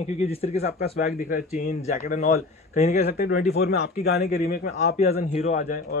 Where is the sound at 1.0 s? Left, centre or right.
Left.